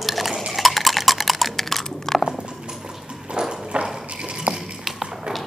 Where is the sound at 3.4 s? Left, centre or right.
Right.